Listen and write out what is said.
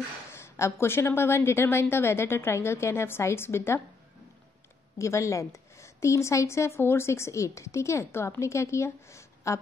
अब question number 1, determine the whether the triangle can have sides with the given length. तीन sides है 4, 6, 8, ठीक है। तो आपने क्या किया, आप